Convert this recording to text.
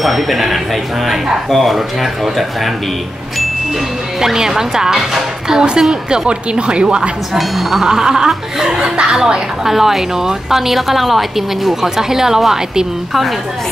ความที่เป็นอาหารไทยใต้ก็รสชาติเขาจัดจ้านดี เป็นไงบ้างจ๊ะผู้ซึ่งเกือบอดกินหอยหวาน แต่อร่อยค่ะ อร่อยเนอะตอนนี้เรากำลังรอไอติมกันอยู่ เขาจะให้เลือกระหว่างไอติมข้าวเหนียว